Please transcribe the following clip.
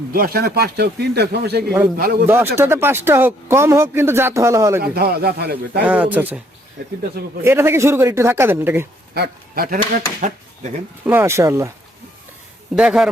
10টা না 5টা হোক, 3টা, সমস্যা কি? ভালো গরু। 10টাতে 5টা হোক, কম হোক, কিন্তু জাত ভালো হওয়া লাগবে। জাত ভালো লাগবে তাই। আচ্ছা। এই তিনটা চোখে। এটা থেকে শুরু করি, একটু ধাক্কা দেন এটাকে। হাট হাট হাট হাট হাট, দেখেন। মাশাআল্লাহ, দেখার।